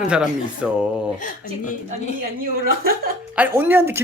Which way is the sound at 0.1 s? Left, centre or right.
Centre.